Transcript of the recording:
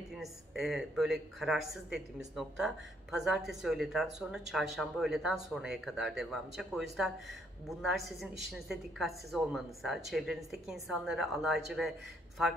Böyle kararsız dediğimiz nokta pazartesi öğleden sonra çarşamba öğleden sonraya kadar devam edecek. O yüzden bunlar sizin işinizde dikkatsiz olmanıza, çevrenizdeki insanlara alaycı ve farklı